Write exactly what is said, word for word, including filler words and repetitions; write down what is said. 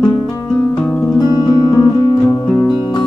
(no speech)